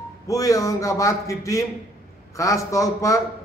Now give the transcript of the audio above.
पूरी औरंगाबाद की टीम, खास तौर पर।